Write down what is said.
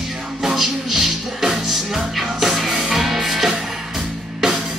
Можешь ждать на остановке.